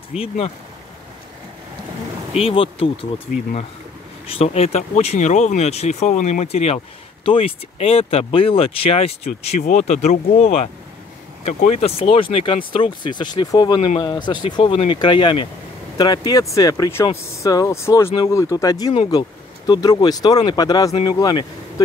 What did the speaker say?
Видно. И вот тут вот видно, что это очень ровный отшлифованный материал. То есть это было частью чего-то другого, какой-то сложной конструкции со шлифованными краями. Трапеция, причем сложные углы. Тут один угол, тут другой, стороны под разными углами.